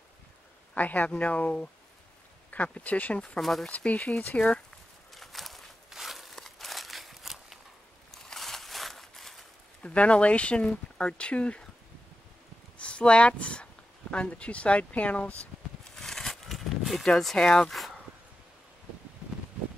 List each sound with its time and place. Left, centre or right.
0.7 s speech: left
3.2 s speech: centre
3.6 s speech: left
5.1 s a sound: centre
9.8 s speech: centre
12.7 s speech: centre
15.8 s a sound: centre
17.2 s speech: centre
17.7 s a sound: centre